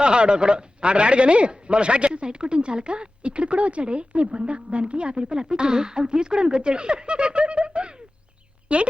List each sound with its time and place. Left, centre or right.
0.0 s a man's voice: right